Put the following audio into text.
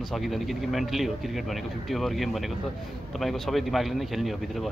सकिँदैन, किनकि मेन्टली हो क्रिकेट भनेको। 50 ओभर गेम भनेको त तपाईँको सबै दिमागले नै खेल्ने हो भित्र।